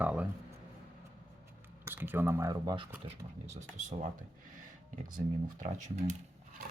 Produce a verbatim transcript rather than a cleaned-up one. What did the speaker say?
Але оскільки вона має рубашку, теж можна її застосувати як заміну втраченої.